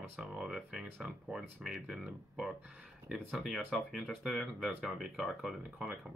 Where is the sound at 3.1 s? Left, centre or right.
Centre.